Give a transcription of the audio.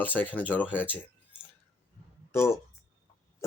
এখানে জড়ো হয়েছে। তো।